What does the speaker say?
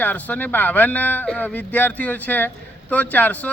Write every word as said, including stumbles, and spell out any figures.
ચારસો ને બાવન વિદ્યાર્થીઓ છે તો ચારસો.